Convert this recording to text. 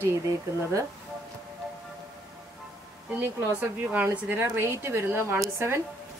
ചെയ്തേക്കുന്നത്. ഇനി close-up view കാണിച്ചു തരാം. റേറ്റ് വരുന്നത് 17.